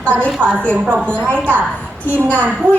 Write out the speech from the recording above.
ตอนนี้ขอเสียงปรบมือให้กับทีมงานผู้